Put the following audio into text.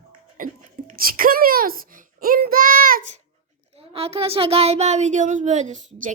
Çıkamıyoruz. İmdat. Arkadaşlar, galiba videomuz böyle sürecek.